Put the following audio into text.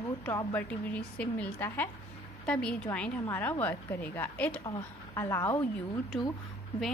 वो top vertebrae से मिलता है, तब ये जॉइंट हमारा वर्क करेगा। It allow you to